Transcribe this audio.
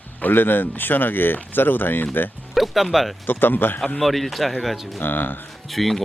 원래는 시원하게 자르고 다니는데. 똑단발. 똑단발. 앞머리 일자 해가지고. 아, 주인공.